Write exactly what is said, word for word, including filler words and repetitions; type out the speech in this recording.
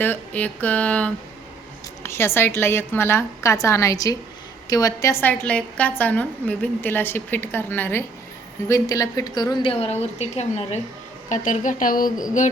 एक ह्या साईडला एक मला काच आणायची किंवा त्या साईडला एक काच आणून मी भिंतीला अशी फिट करणार आहे. भिंतीला फिट करून देवारावरती ठेवणार आहे. का तर घटाव घट.